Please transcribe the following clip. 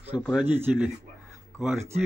Чтоб родители квартиру.